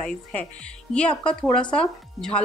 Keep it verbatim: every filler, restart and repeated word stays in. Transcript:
है। ये आपका थोड़ा सा झालर।